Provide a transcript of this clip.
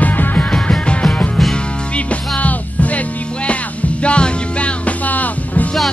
People call, said beware, dog, you bound to fall. You saw.